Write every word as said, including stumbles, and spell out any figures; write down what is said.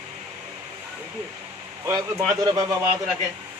ওই বাঁ তোরা বাবা বাঁ তো রাখে।